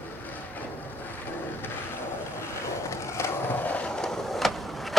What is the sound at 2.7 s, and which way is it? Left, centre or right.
Skateboard, left.